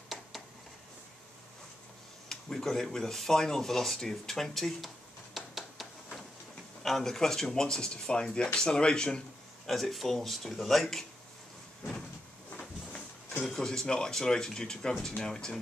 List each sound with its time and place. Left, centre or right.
2.2 s speech: centre
9.7 s speech: centre
12.5 s a sound: left
13.5 s speech: centre